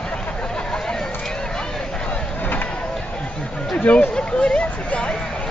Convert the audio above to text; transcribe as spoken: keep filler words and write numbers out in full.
Hey, Jules. Look who it is, you guys.